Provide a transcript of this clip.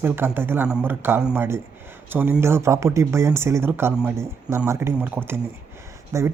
ಮೇಲೆ ಕಾಣ್ತಾ ಇದೆಯಲ್ಲ, ಆ ನಂಬರ್ಗೆ ಕಾಲ್ ಮಾಡಿ. ಸೊ ನಿಮ್ದು ಯಾವ್ದು property by and sale ಇದ್ದರೂ ಕಾಲ್ ಮಾಡಿ, ನಾನು ಮಾರ್ಕೆಟಿಂಗ್ ಮಾಡಿಕೊಡ್ತೀನಿ. ದಯವಿಟ್ಟು.